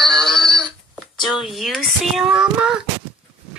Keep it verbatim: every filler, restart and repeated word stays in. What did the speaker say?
Do you see a llama?